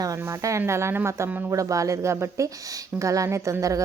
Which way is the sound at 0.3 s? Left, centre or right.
Right.